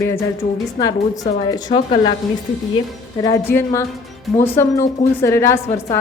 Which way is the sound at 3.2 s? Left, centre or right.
Centre.